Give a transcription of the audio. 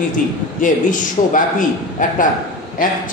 নীতি, যে বিশ্বব্যাপী একটা এক।